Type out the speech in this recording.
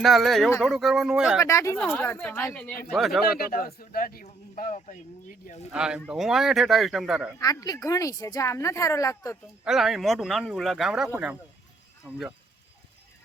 ના લે, એવું થોડું કરવાનું હોય. તો પણ દાઢી ન ઉગાડતો હાલ. બસ હવે તો. હા, એમ તો હું અહીંયા ઠેઠ આવીશ તમ તારે. આટલી ઘણી છે, જો આમ ના થારો લાગતો તું. એટલે અહીં મોટું નાનું એવું લાગે, આમ રાખું ને આમ સમજો.